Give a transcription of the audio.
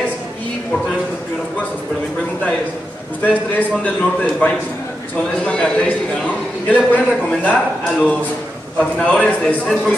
Y por tener los tres primeros puestos. Pero mi pregunta es, ustedes tres son del norte del país, es una característica, ¿no? ¿Qué le pueden recomendar a los patinadores de centro y